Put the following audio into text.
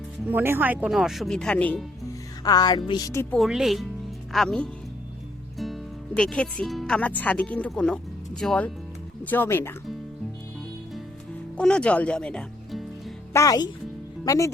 মনে হয় কোনো অসুবিধা নেই। আর বৃষ্টি পড়লেই আমি দেখেছি আমার ছাদে কিন্তু কোনো জল জমে না, কোনো জল জমে না। তাই মানে।